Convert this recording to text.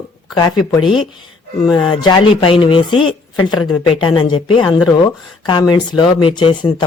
Coffee పొడి జాలీ పైన వేసి ఫిల్టర్ పెట్టానని చెప్పి అందరూ కామెంట్స్లో మీరు చేసిన.